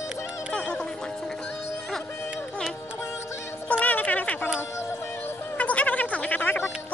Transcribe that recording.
ซึ่งอันนี้ฟินมากเดี๋ยวฉันบอกก่อนโอเคนี่นะ ฟินมากนะคะทั้งสามตัวเลย ความจริงอ้าวเขาจะทำแข็งนะคะแต่ว่าเขากลัว